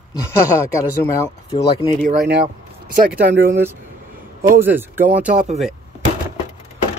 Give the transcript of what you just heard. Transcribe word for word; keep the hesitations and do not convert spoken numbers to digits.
Gotta zoom out. I feel like an idiot right now. Second time doing this. Hoses go on top of it.